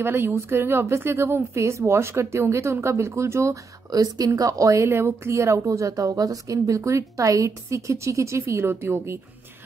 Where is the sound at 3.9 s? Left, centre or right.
Right.